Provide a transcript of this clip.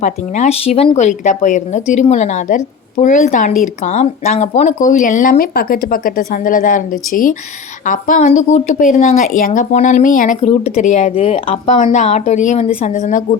பார்த்தீங்கன்னா சிவன் கோயிலுக்கு தான் போயிருந்தோம். திருமூலநாதர் புழல் தாண்டி இருக்கான். நாங்கள் போன கோவில் எல்லாமே பக்கத்து பக்கத்து சந்தில் தான் இருந்துச்சு. அப்பா வந்து கூப்பிட்டு போயிருந்தாங்க. எங்கே போனாலுமே எனக்கு ரூட்டு தெரியாது. அப்பா வந்து ஆட்டோலேயே வந்து சந்தை சந்தாக கூப்பிட்டு.